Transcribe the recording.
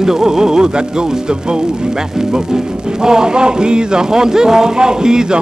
Oh, that ghost of old man Moe. He's a haunted, he's a